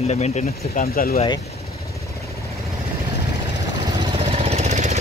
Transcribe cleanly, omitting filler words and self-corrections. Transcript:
मेंटेनन्सचं काम चालू आहे.